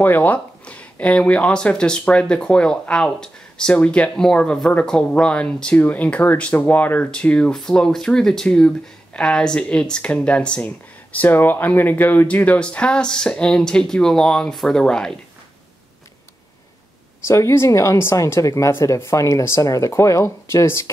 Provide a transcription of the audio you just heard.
Coil up, and we also have to spread the coil out so we get more of a vertical run to encourage the water to flow through the tube as it's condensing. So I'm going to go do those tasks and take you along for the ride. So using the unscientific method of finding the center of the coil, just